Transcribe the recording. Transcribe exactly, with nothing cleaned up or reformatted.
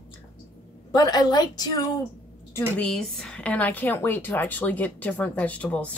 But I like to do these, and I can't wait to actually get different vegetables.